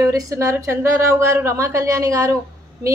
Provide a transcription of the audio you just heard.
వివరిస్తున్నారు. చంద్రరావు గారు, రమా కళ్యాణి గారు, మీ